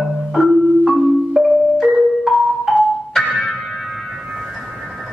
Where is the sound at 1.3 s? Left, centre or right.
Centre.